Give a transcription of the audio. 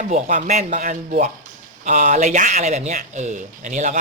บวกความแม่นบางอันบวก ระยะอะไรแบบเนี้ยเอออันนี้เราก็